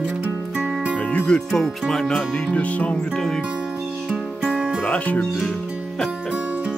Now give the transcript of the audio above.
Now, you good folks might not need this song today, but I sure do.